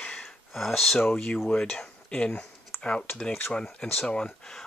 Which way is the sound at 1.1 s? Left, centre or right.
Left.